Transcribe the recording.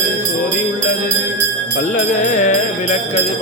சோதி உள்ளது பல்லக விளக்கது.